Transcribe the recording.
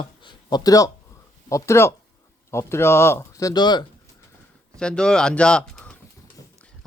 엎드려, 엎드려, 엎드려. 샌돌, 샌돌 앉아.